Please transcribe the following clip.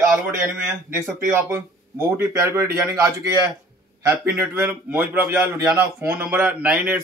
All over designing में है, देख सकते हो आप, बहुत ही प्यारी प्यारी डिजाइनिंग आ चुकी है। हैप्पी नेटवेयर, मौजपुरा बाजार, लुधियाना। फोन नंबर है 98।